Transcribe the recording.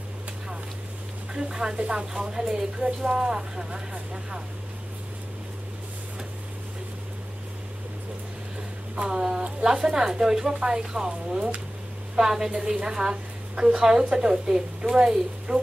ค่ะ คลืบคลานไปตามท้องทะเลเพื่อที่ว่าหาอาหารนะคะ ลักษณะโดยทั่วไปของ ปลาแมนดารินนะคะ คือเขาจะโดดเด่นด้วยรูป